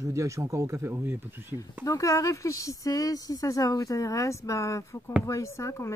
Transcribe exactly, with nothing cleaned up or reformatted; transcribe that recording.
Je veux dire, je suis encore au café. Oh oui, pas de souci. Donc euh, réfléchissez, si ça, ça vous intéresse, bah faut qu'on voie ça, qu'on mette.